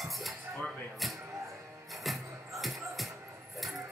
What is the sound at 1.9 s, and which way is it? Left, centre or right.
Music, centre.